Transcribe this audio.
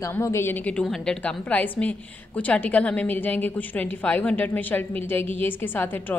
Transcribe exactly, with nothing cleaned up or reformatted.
कम हो गई, यानी कि टू हंड्रेड कम प्राइस में कुछ आर्टिकल हमें मिल जाएंगे, कुछ twenty five hundred में शर्ट मिल जाएगी। ये इसके साथ है।